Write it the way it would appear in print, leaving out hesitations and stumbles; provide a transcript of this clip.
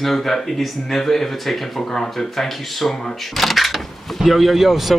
Know that it is never ever taken for granted. Thank you so much. Yo, yo, yo, so